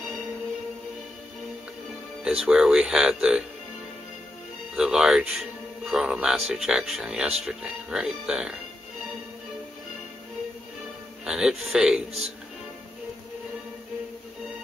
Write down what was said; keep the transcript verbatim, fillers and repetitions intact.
Is where we had the, the large coronal mass ejection yesterday, right there. And it fades.